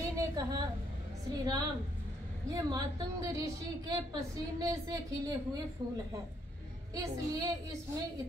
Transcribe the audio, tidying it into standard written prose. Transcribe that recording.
ने कहा, श्री राम, ये मातंग ऋषि के पसीने से खिले हुए फूल हैं, इसलिए इसमें।